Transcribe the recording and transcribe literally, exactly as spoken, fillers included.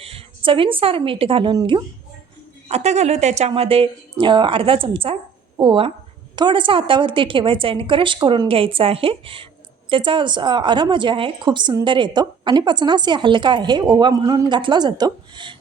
चवीनुसार मीठ घालून घेऊ. आता घालू त्याच्यामध्ये अर्धा चमचा ओवा. थोडंसं हातावरती ठेवायचं आहे आणि क्रश करून घ्यायचं आहे. त्याचा अरोमा जे आहे खूप सुंदर येतो आणि पचनास हलका आहे, ओवा म्हणून घातला जातो.